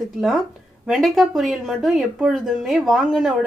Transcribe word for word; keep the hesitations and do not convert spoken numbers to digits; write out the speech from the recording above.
வெண்டைக்காய் பொரியல் மட்டும் எப்பொழுதுமே வாங்கின உடனே.